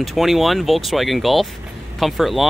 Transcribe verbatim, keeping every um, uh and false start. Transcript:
twenty-one Volkswagen Golf Comfort Long.